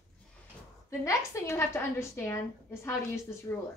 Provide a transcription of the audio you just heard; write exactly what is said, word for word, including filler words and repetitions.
The next thing you have to understand is how to use this ruler.